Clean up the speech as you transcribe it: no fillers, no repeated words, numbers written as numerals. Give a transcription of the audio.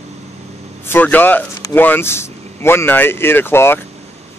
Forgot once, one night, 8 o'clock.